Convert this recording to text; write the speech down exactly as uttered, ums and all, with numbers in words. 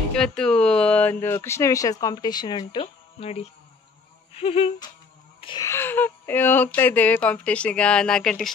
ಇವತ್ತು ಒಂದು ಕೃಷ್ಣ ವಿಶ್ವಾಸ್ ಕಾಂಪಿಟೇಷನ್ ಉಂಟು ನೋಡಿ, ಹೋಗ್ತಾ ಇದ್ದೇವೆ ಕಾಂಪಿಟೇಷನ್. ಈಗ ನಾಲ್ಕು ಗಂಟೆಗೆ.